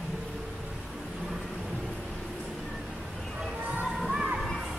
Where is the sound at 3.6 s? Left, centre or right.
Right.